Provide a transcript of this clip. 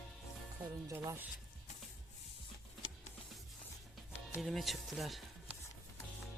Karıncalar elime çıktılar.